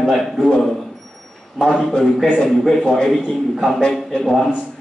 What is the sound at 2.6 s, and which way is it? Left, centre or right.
A man's voice, centre.